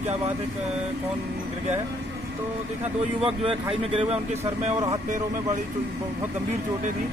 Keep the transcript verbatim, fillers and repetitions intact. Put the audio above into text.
क्या बात है, कौन गिर गया है। तो देखा दो युवक जो है खाई में गिरे हुए हैं, उनके सर में और हाथ पैरों में बड़ी बहुत गंभीर चोटें थी।